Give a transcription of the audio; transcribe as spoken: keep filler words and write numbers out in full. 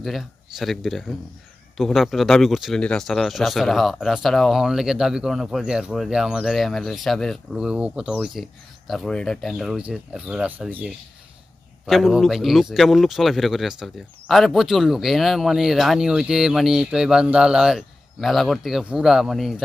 ধরে। সারেক দূরে, হ্যাঁ। তখন আপনারা দাবি করছিলেন এই রাস্তাটা সংস্কার রাস্তাটা হ্যাঁ, রাস্তাটা হন লেগে দাবি করানোর পরে দেওয়ার পরে দিয়ে আমাদের এমএলএ সাহেবের লোক ও কথা হয়েছে, তারপরে এটা টেন্ডার হয়েছে, তারপরে রাস্তা দিছে। কেমন লোক লোক কেমন লোক চলাফেরা করে রাস্তা দিয়ে? আরে প্রচুর লোক এখানে, মানে রানী হইতে মানে তৈ বান্দাল আর মেলা করতে গিয়ে পুরা মানে।